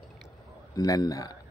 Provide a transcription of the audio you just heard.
Na